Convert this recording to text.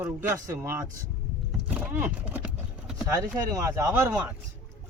উঠে আসছে মাছ, সারি সারি মাছ, আবার মাছ।